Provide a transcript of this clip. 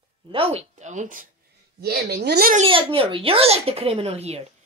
No, we don't. Yeah, man, you literally like me over. You're like the criminal here.